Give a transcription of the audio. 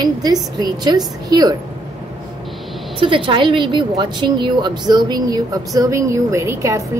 And this reaches here. So the child will be watching you, observing you very carefully.